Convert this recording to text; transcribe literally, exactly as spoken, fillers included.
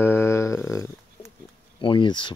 on yedi.